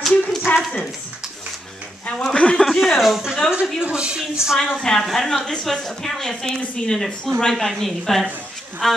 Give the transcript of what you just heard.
Two contestants. And what we're going to do, for those of you who have seen Spinal Tap, I don't know, this was apparently a famous scene and it flew right by me, but.